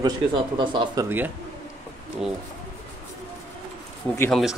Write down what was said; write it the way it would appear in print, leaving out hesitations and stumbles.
Brush के साथ थोड़ा साफ़ कर दिया है, तो क्योंकि हम इसका।